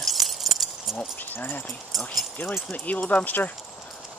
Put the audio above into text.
Oh, she's not happy. Okay, get away from the evil dumpster.